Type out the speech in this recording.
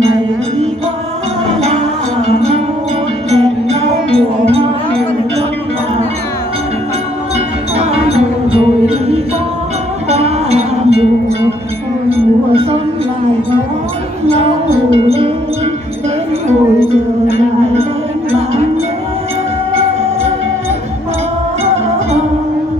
Ngày đi qua là mau hẹn nhau mùa hoa nở đông hoa nở rồi đi qua mùa, mùa xuân lại có nhau lên, đến hội chờ lại lên bạn nhé.